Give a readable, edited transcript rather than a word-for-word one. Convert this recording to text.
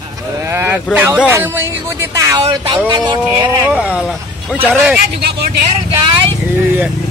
Tahun kan mengikuti tahun, tahun kan modern. Alah. Oh, jare juga modern, guys. Iya.